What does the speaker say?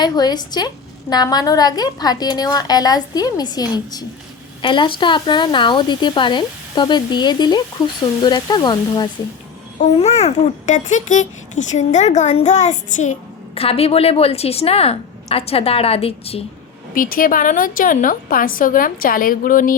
হয়ে এসছে। নামানোর আগে ফাটিয়ে নেওয়া এলাচ দিয়ে মিশিয়ে নিচ্ছি। এলাচটা আপনারা নাও দিতে পারেন, তবে দিয়ে দিলে খুব সুন্দর একটা গন্ধ আসে। ওমা, পুরটা থেকে কি সুন্দর গন্ধ আসছে। খাবি বলে বলছিস না? আচ্ছা দাঁড়া দিচ্ছি। পিঠে বানানোর জন্য 500 গ্রাম চালের গুঁড়ো নিয়ে।